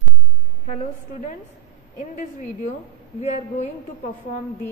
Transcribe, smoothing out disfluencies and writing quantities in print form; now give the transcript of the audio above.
Hello students, in this video we are going to perform the